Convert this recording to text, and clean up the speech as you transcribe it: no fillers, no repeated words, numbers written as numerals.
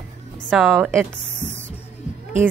So it's